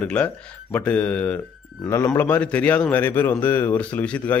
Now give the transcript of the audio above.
எடுக்கல. பட்டு நம்மள மாதிரி தெரியாதவங்க நிறைய பேர் வந்து ஒரு சில விஷயத்துக்காக.